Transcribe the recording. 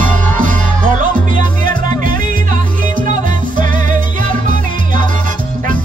Colombia, tierra querida, himno de fe y armonía.